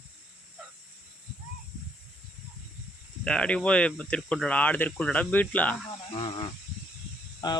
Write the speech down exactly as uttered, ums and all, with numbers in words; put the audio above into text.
ఆడికి పోయి తిరుక్కుంటాడు, ఆడ తిరుక్కుంటాడా బీట్లా? ఆ, ఆ.